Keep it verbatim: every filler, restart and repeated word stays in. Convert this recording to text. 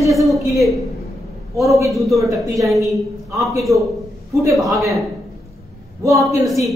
जैसे वो कीले औरों के जूतों में टकती जाएंगी, आपके जो फूटे भाग हैं वो आपके नसीब।